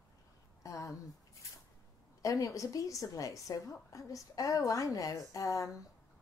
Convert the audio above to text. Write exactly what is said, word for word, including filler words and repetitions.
Um, only it was a pizza place. So what? I was, oh, I know. Um,